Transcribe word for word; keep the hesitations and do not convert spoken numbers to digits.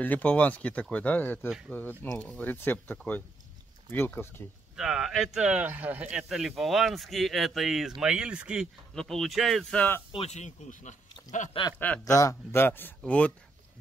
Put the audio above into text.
Липованский такой, да? Это, ну, рецепт такой, вилковский. Да, это, это липованский, это измаильский, но получается очень вкусно. Да, да, вот.